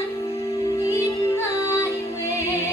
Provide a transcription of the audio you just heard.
In my way.